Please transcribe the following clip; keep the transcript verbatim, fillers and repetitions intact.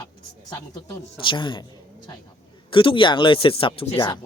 สามหมื่นต้นๆ ใช่ ใช่ครับ คือทุกอย่างเลยเสร็จสรรพทุกอย่าง